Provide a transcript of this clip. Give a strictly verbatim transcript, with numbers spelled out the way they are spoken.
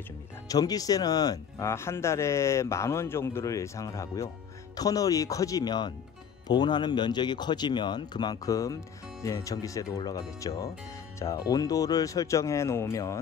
줍니다. 전기세는 한 달에 만 원 정도를 예상을 하고요. 터널이 커지면, 보온하는 면적이 커지면 그만큼 전기세도 올라가겠죠. 자, 온도를 설정해 놓으면.